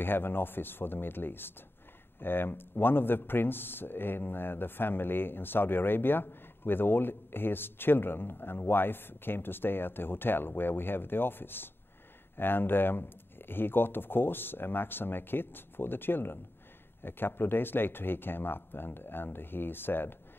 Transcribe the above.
We have an office for the Middle East. One of the prince in the family in Saudi Arabia, with all his children and wife, came to stay at the hotel where we have the office. And he got, of course, a Maxamer kit for the children. A couple of days later he came up and he said,